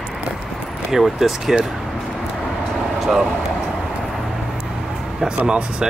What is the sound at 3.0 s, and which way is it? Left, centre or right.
Vehicle, centre.